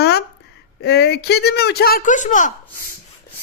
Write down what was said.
Kedi mi uçar kuş mu?